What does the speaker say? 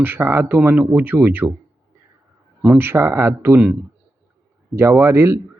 মুনশাআতু মানে উঁচু উঁচু, মুনশাআতুন জাওয়ারিল।